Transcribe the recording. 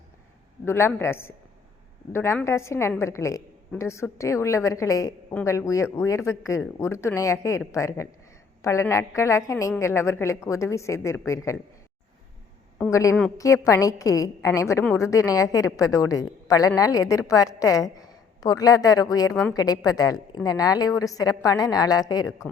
துலாம் ராசி. துலாம் ராசி நண்பர்களே, இன்று சுற்றி உள்ளவர்களே உங்கள் உயர்வுக்கு உறுதுணையாக இருப்பார்கள். பல நாட்களாக நீங்கள் அவர்களுக்கு உதவி செய்திருப்பீர்கள். உங்களின் முக்கிய பணிக்கு அனைவரும் உறுதுணையாக இருப்பதோடு பல நாள் எதிர்பார்த்த பொருளாதார உயர்வும் கிடைப்பதால் இந்த நாளே ஒரு சிறப்பான நாளாக இருக்கும்.